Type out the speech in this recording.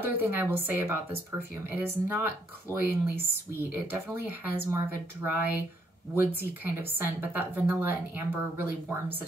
Other thing I will say about this perfume, it is not cloyingly sweet. It definitely has more of a dry, woodsy kind of scent, but that vanilla and amber really warms it